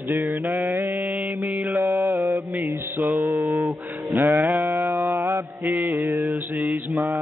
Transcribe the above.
Dear name, He loved me so. Now I'm His, He's mine.